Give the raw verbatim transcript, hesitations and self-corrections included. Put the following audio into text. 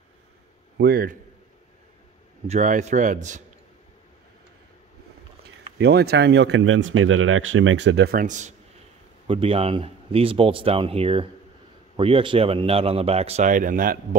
Weird. Dry threads. The only time you'll convince me that it actually makes a difference would be on these bolts down here, where you actually have a nut on the backside and that bolt.